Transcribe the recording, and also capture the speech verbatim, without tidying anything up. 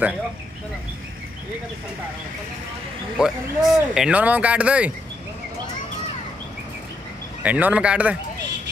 Indoor में काट दे, indoor में काट दे।